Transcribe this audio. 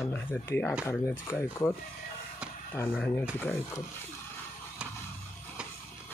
Jadi akarnya juga ikut, tanahnya juga ikut.